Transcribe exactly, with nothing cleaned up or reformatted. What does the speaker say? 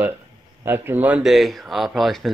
But after Monday, I'll probably spend.